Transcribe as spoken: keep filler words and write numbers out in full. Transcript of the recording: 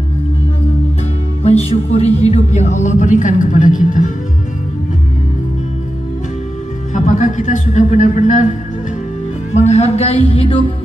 Mensyukuri hidup yang Allah berikan kepada kita. Apakah kita sudah benar-benar menghargai hidup?